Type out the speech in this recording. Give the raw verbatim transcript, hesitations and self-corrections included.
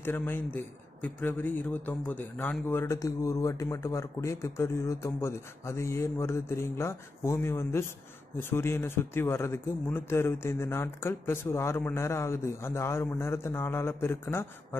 நட்சத்திரம் ஐந்து, பிப்ரவரி இருபத்தொம்போது. நான்கு வருடத்துக்கு ஒரு வாட்டி மட்டும் வரக்கூடிய பிப்ரவரி இருபத்தொம்போது. அது ஏன் வருது தெரியுங்களா? பூமி வந்து சூரியனை சுற்றி வர்றதுக்கு முந்நூற்றி அறுபத்தைந்து நாட்கள் ப்ளஸ் ஒரு ஆறு மணி நேரம் ஆகுது. அந்த ஆறு மணி நேரத்தை நாலால் பெருக்குனா.